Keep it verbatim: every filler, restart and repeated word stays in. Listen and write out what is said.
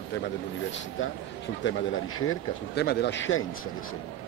Tema dell'università, sul tema della ricerca, sul tema della scienza, ad esempio.